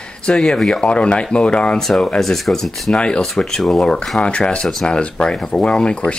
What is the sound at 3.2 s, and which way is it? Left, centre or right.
Speech, centre.